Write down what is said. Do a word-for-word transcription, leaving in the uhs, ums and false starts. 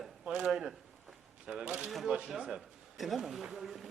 Aynen aynen. Sevebilirsen başını sev. Değil mi?